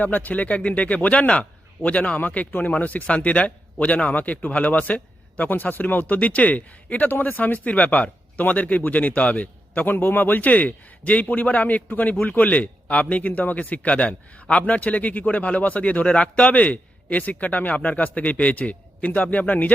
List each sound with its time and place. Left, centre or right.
0.0 s speech: left